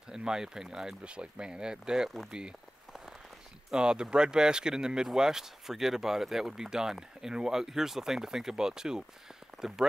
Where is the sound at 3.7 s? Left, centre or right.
Centre.